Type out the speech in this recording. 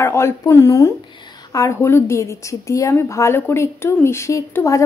আর অল্প নুন আর হলুদ দিয়ে দিচ্ছি। দিয়ে আমি ভালো করে একটু মিশিয়ে একটু ভাজা।